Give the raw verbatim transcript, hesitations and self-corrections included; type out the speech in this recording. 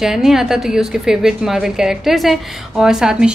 चैन नहीं आता। तो ये उसके favourite Marvel characters हैं और साथ में।